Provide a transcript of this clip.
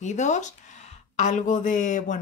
Tejidos, algo de, bueno,